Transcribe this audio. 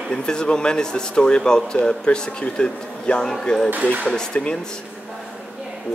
The Invisible Man is the story about persecuted young gay Palestinians who